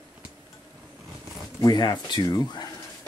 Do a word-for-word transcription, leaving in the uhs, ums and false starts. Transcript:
We have to